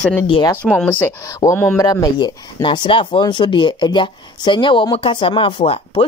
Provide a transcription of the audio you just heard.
No deɛ yɛasoma wɔn sɛ wɔn mmra mmɛyɛ, na asraafoɔ nso deɛ, agya, sɛ nyɛ wɔn kasamafo a.